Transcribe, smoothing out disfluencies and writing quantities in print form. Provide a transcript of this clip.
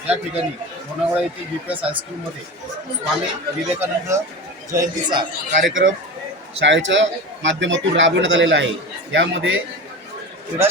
या ठिकाणी लोणावळा येथील BPS हायस्कूलमध्ये स्वामी विवेकानंद जयंतीचा कार्यक्रम शाळेच्या माध्यमातून राबवण्यात आलेला आहे. यामध्ये क्रीडा.